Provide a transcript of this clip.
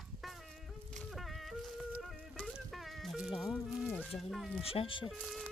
Lawv los zov no mus saib seb.